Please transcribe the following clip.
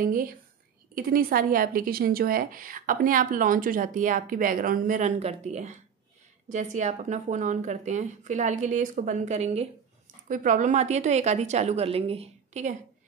इतनी सारी एप्लीकेशन जो है अपने आप लॉन्च हो जाती है, आपकी बैकग्राउंड में रन करती है जैसे ही आप अपना फ़ोन ऑन करते हैं। फ़िलहाल के लिए इसको बंद करेंगे, कोई प्रॉब्लम आती है तो एक आधी चालू कर लेंगे, ठीक है।